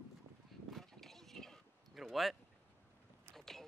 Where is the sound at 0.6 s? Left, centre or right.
Centre.